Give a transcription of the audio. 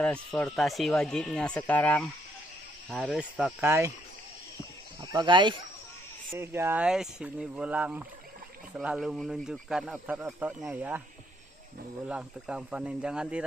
Transportasi wajibnya sekarang harus pakai apa guys? Oke guys, ini Bolang selalu menunjukkan otot-ototnya ya. Ini Bolang tukang panen, jangan.